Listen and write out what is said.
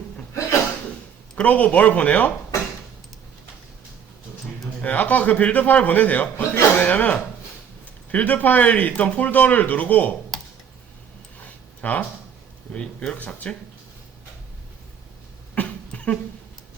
그러고 뭘 보내요? 네, 아까 그 build 파일 보내세요. 어떻게 보내냐면 build 파일이 있던 폴더를 누르고, 자, 왜 이렇게 작지?